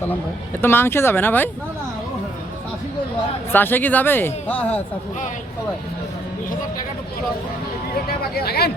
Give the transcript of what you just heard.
এ তো মাংসে যাবে না ভাই? চাষে কি যাবে? হ্যাঁ হ্যাঁ, চাষি।